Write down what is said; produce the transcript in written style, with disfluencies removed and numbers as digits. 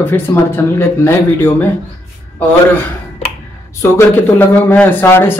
फिर से हमारे चैनल के एक नए वीडियो में। और सो करके तो लगभग मैं 7:30